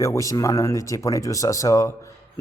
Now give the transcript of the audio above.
150만 원어치 보내주셔서.